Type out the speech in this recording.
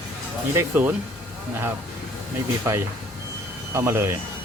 นี่เลข0นะครับ ไม่มีไฟ เข้ามาเลย